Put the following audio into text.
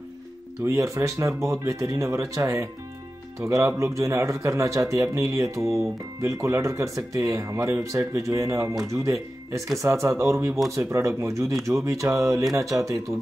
तो air freshener बहुत बेहतरीन और अच्छा है। तो अगर आप लोग जो है ना ऑर्डर करना चाहते हैं अपने लिए तो बिल्कुल ऑर्डर कर सकते हैं, हमारे वेबसाइट पे जो है ना मौजूद है। इसके साथ साथ और भी बहुत से प्रोडक्ट मौजूद है, जो भी लेना चाहते हैं तो।